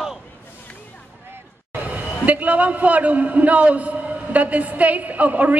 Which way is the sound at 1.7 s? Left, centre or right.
Right.